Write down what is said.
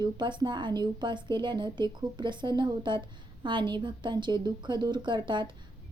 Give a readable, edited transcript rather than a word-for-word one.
उपासना आणि उपवास केल्यानं ते खूप प्रसन्न होतात आणि भक्तांचे दुःख दूर करतात.